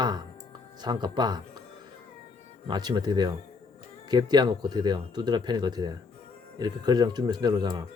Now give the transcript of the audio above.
빵, 상한가 빵. 아침에 어떻게 돼요? 갭 띄어놓고 어떻게 돼요? 두드려 패니까 어떻게 돼? 이렇게 거래량 주면서 내려오잖아.